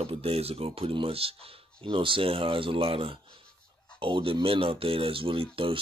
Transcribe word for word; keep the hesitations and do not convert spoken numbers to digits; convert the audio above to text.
Couple of days ago, pretty much, you know, saying how there's a lot of older men out there that's really thirsty.